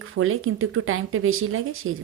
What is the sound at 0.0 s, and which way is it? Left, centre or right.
Speech, right.